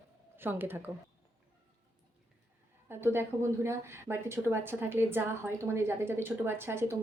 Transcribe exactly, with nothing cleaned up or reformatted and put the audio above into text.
সঙ্গে থাকো। তো দেখো বন্ধুরা, বাড়িতে ছোটো বাচ্চা থাকলে যা হয়, তোমাদের যাদের যাদের ছোটো বাচ্চা আছে তোমরা।